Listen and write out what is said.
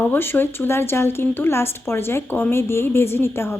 অবশ্যই চুলার জাল কিন্তু লাস্ট পর্যায়ে কমে দিয়েই ভেজে নিতে হবে।